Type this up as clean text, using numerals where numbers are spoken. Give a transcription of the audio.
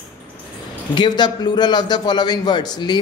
Give the plural of the following words.